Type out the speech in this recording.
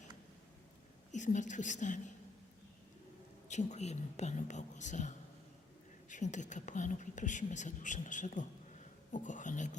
I zmartwychwstanie. Dziękujemy Panu Bogu za świętych kapłanów i prosimy za duszę naszego ukochanego.